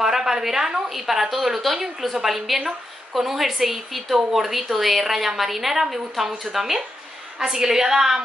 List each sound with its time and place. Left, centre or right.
0.0 s a woman's voice: centre